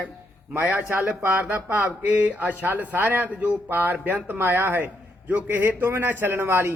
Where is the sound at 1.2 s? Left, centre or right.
Right.